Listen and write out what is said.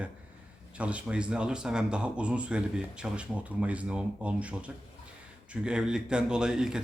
Çalışma izni alırsam hem daha uzun süreli bir çalışma oturma izni olmuş olacak. Çünkü evlilikten dolayı ilk